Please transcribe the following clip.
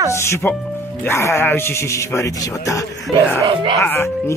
尻尾。いやー、ししし、バレてしまった。あ、